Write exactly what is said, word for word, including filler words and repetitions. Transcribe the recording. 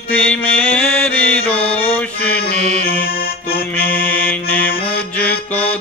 थी मेरी रोशनी, तुम्ही ने मुझको।